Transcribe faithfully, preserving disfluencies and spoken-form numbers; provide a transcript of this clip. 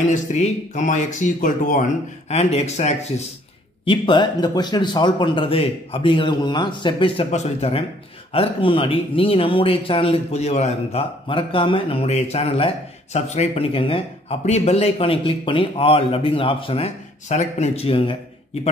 Minus three comma x equal to one and x axis. இப்போ இந்த question எப்படி solve பண்ணுறது அப்படிங்கிறத உங்களுக்கு நான் ஸ்டெப் பை ஸ்டெப்பாக சொல்லித்தரேன். அதற்கு முன்னாடி நீங்கள் நம்முடைய சேனலுக்கு புதியவராக இருந்தால் மறக்காமல் நம்முடைய சேனலை சப்ஸ்கிரைப் பண்ணிக்கோங்க. அப்படியே பெல் ஐக்கானை கிளிக் பண்ணி ஆல் அப்படிங்கிற ஆப்ஷனை செலக்ட் பண்ணி வச்சுக்கோங்க. இப்போ.